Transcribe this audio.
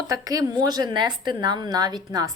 Таки може нести нам навіть наслідки.